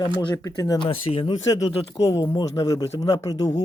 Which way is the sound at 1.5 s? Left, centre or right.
Left.